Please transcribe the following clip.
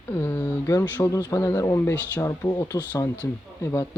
Görmüş olduğunuz paneller 15 x 30 santim ebatlı.